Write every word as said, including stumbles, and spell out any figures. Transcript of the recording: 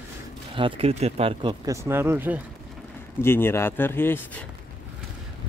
Открытая парковка снаружи. Генератор есть.